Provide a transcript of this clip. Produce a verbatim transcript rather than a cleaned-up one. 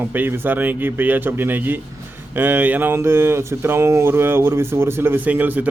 போய் விசாரணைக்கு பெய்யாச்சு அப்படின்னாக்கி, ஏன்னா வந்து சித்ராவும் ஒரு ஒரு விஷ ஒரு சில விஷயங்கள் சித்ரா.